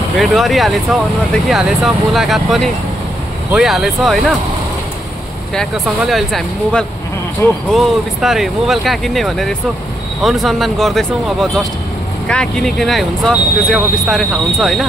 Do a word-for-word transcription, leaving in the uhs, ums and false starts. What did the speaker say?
भेट गरिहालेछ, अनुहार देखिहालेछ, मुलाकात पनि भइहालेछ होइन। ट्याक्कसँगले अहिले चाहिँ हामी मोबाइल, ओहो बिस्तारै मोबाइल कहाँ किन्ने भनेर यसो अनुसन्धान गर्दैछौँ। अब जस्ट कहाँ किने किनाइ हुन्छ त्यो चाहिँ अब बिस्तारै थाहा हुन्छ होइन।